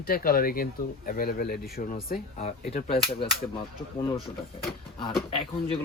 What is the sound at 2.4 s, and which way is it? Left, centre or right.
Speech, left.